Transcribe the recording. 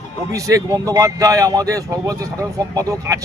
অভিষেক বন্দ্যোপাধ্যায় আমাদের সর্বভারতীয় সাধারণ সম্পাদক।